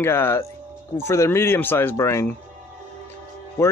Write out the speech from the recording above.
For their medium-sized brain, we're